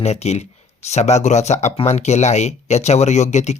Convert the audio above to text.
येईल. सभागृहाचा अपमान केला आहे, याच्यावर योग्य ती.